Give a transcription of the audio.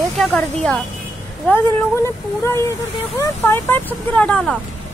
ये क्या कर दिया गाइस इन लोगों ने पूरा, ये इधर देखो यार पाइप पाइप सब गिरा डाला।